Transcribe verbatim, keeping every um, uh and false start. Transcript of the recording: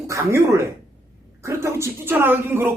강요를 해. 그렇다고 집 뛰쳐나가긴 그렇고.